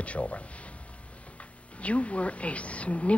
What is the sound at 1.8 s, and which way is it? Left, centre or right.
Speech, left.